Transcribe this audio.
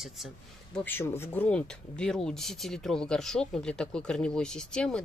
В общем, в грунт беру 10-литровый горшок, но для такой корневой системы.